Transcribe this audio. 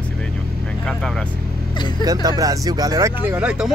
Brasileño. Me encanta Brasil. Me encanta Brasil, galera. Olha que legal. Então.